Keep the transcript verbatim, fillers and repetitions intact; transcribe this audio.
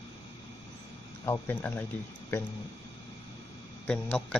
เอาเป็นอะไรดี เป็น เป็นนกกระ